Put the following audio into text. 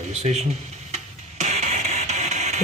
Station.